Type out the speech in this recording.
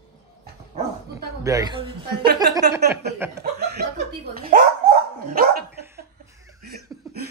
ब्याह। कुत्ती कोनी।